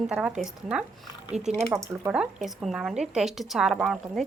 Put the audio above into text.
తర్వాత వేస్తున్నా. ఈ తినే పప్పులు కూడా వేసుకుందామండి. టేస్ట్ చాలా బాగుంటుంది.